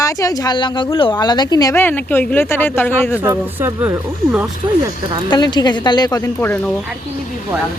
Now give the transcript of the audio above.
আছে ওই ঝাল লঙ্কাগুলো আলাদা কি নেবে নাকি ওইগুলোই তাহলে তরকারিতে দেবো? সব ও নষ্ট হয়ে যাচ্ছে রান্না। তাহলে ঠিক আছে, তাহলে কদিন পরে নেবো। আর কি নিবি বল?